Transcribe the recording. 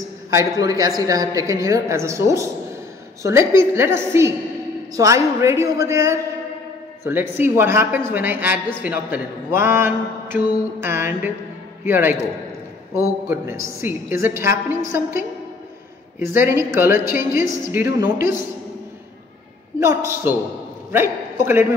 Hydrochloric acid I have taken here as a source. So let us see. So are you ready over there? So let's see what happens when I add this phenolphthalein. 1, 2, and here I go. Oh goodness, see, is it happening something? Is there any color changes? Did you notice? Not so, right? Okay, let me